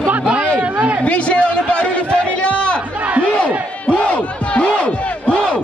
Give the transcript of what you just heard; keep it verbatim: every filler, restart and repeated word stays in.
Aí, vem geral no barulho, família! Uou, uou, uou, uou!